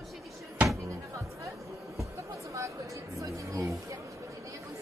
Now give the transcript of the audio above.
Siedzisz 6 godziny na matce, to po co ma godziny, codziennie jakieś godziny, jak on